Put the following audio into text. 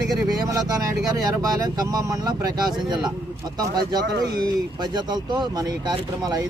వేమలతా నాయుడు గారు, ఎర్రబాలెం, ఖమ్మం మండలం, ప్రకాశం జిల్లా. మొత్తం 10 జతలు. ఈ 10 జతలతో మన ఈ కార్యక్రమాలు 5.